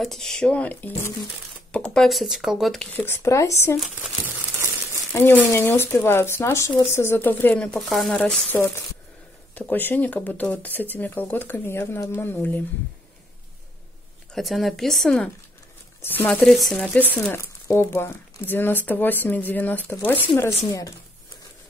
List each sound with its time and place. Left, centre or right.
0.0 s speech: centre
2.0 s speech: centre
2.9 s speech: left
3.2 s speech: left
5.2 s speech: left
7.8 s speech: centre
8.1 s speech: centre
8.5 s speech: left
14.3 s speech: centre
16.0 s speech: left
16.4 s speech: centre
16.7 s speech: centre
17.3 s speech: left
20.4 s speech: left